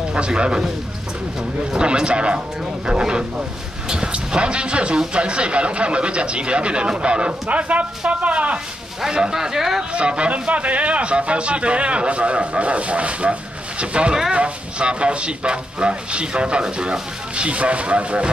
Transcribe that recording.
我是来未？我免找吧。OK。黄金萃取，全世界拢看袂欲食钱，起来紧来200咯。来300啊！来200钱。三包。 200一个啊。三包四包，我知影，来我有看，来一包两包，三包四包，来四包等下一个啊，四包来五包。